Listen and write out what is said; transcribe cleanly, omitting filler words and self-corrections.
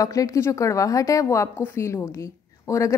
Chocolate की जो कड़वाहट है वो आपको फील होगी। और अगर